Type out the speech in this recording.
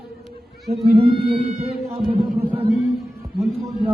એક વિનંતી એવી છે કે આ બધા પ્રસાદી.